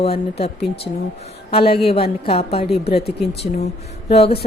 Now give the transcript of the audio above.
వారిని తప్పించును. అలాగే వారిని కాపాడి బ్రతికించును. రోగ.